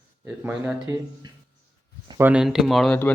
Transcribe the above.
એક મહિનાથી પણ એનાથી માળો નથી.